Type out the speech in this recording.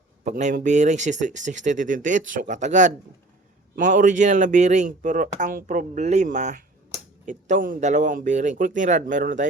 Pag na yung bearing 60-28, sukat agad. Mga original na bearing, pero ang problema, itong dalawang bearing. Connecting rod, meron na tayo.